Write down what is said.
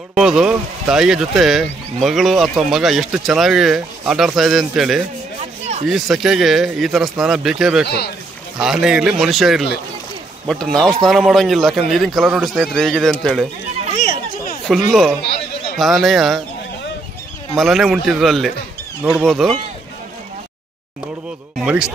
ನೋಡ್ಬೋದು ತಾಯಿಯ ಜೊತೆ ಮಗಳು ಅಥವಾ ಮಗ ಎಷ್ಟು ಚೆನ್ನಾಗಿ ಆಟ ಆಡ್ತಾ ಇದೆ ಅಂತೇಳಿ. ಈ ಸೆಕೆಗೆ ಈ ಥರ ಸ್ನಾನ ಬೇಕೇ ಬೇಕು, ಆನೆ ಇರಲಿ ಮನುಷ್ಯ ಇರಲಿ. ಬಟ್ ನಾವು ಸ್ನಾನ ಮಾಡೋಂಗಿಲ್ಲ, ಯಾಕಂದ್ರೆ ನೀರಿನ ಕಲರ್ ನೋಡಿ ಸ್ನೇಹಿತರೆ ಹೇಗಿದೆ ಅಂತೇಳಿ. ಫುಲ್ಲು ಆನೆಯ ಮಲನೆ ಉಂಟಿದ್ರಲ್ಲಿ ನೋಡ್ಬೋದು. ಮರಿಗೆ.